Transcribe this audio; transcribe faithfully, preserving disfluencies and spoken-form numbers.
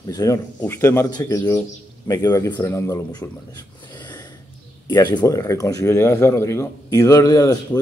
Mi señor, usted marche que yo me quedo aquí frenando a los musulmanes. Y así fue, el rey consiguió llegar a Ciudad Rodrigo y dos días después.